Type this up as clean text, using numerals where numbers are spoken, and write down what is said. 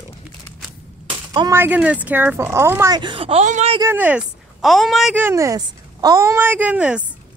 Oh my goodness, careful. Oh my goodness. Oh my goodness. Oh my goodness.